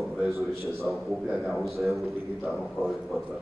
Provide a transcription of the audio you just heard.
Obvezujuće zaokupljanja uz EU digitalnu COVID potvrdu.